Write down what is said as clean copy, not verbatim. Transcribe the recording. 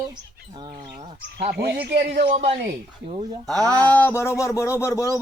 હા. હાફુજી કેરી છે ઓબાની. એવું છે. હા, બરોબર બરોબર બરોબર.